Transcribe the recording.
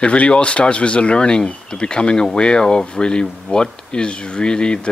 It really all starts with the learning, the becoming aware of really what is really